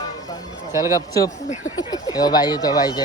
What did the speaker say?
चल गपचूप. यो पाहिजे, तो पाहिजे.